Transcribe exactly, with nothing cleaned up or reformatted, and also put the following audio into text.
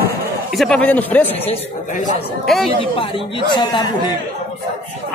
Isso é pra vender nos preços? Dia de parim, dia de soltar borrego.